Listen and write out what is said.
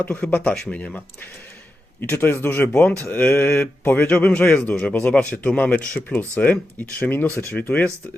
Tu chyba taśmy nie ma. I czy to jest duży błąd? Powiedziałbym, że jest duży, bo zobaczcie, tu mamy 3 plusy i 3 minusy, czyli tu jest